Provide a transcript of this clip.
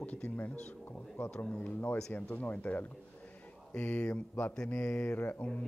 Poquitín menos, como 4.990 y algo. Va a tener un